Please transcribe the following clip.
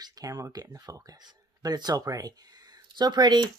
The camera will get into focus. But it's so pretty. So pretty.